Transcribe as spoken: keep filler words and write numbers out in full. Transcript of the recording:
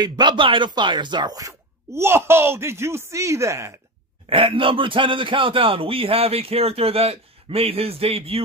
Bye-bye to Firestar. Whoa, did you see that? At number ten in the countdown, we have a character that made his debut.